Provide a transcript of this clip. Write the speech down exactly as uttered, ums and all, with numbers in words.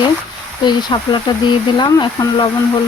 তো এই শাপলাটা দিয়ে দিলাম। এখন লবণ হলুদ।